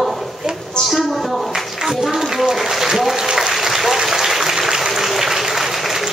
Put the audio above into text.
近本、背番号5。